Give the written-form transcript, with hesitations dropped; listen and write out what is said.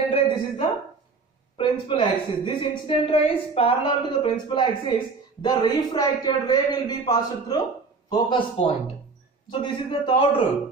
Ray, this is the principal axis. This incident ray is parallel to the principal axis. The refracted ray will be passed through focus point. So this is the third rule.